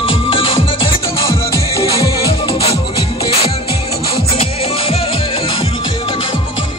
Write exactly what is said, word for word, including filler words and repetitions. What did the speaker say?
గుండెలున్న చరిత మారదే. కడుపు నింపే. నిరుపేద కడుపు.